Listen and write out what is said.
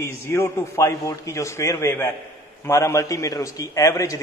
0 to 5 volt की जो square wave है हमारा मल्टीमीटर उसकी एवरेज।